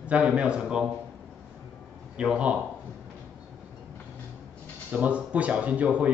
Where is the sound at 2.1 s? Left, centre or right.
Centre.